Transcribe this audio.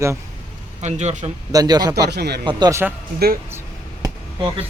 5 വർഷം. ഇത് 5 വർഷം. 10 വർഷം വരുന്നു. 10 വർഷം. ഇത് പോക്കറ്റ്.